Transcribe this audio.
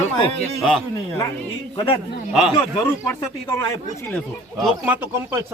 હા. ના, ઈ કદાચ જો જરૂર પડશે તો ઈ તો અમે અહીંયા પૂછી લેશું. ચોકમાં તો કમ્પલસરી.